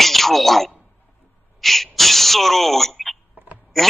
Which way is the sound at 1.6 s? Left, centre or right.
Centre.